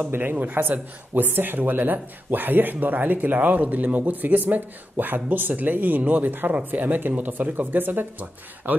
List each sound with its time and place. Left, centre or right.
0.1 s a man's voice: right